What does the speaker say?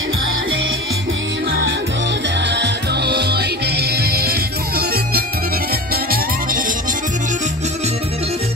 Мале, нема го да дојде.